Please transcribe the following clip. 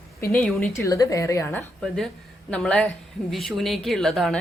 പിന്നെ യൂണിറ്റ് ഉള്ളത് വേറെയാണ്. അപ്പോൾ ഇത് നമ്മളെ വിഷുവിനേക്ക് ഉള്ളതാണ്.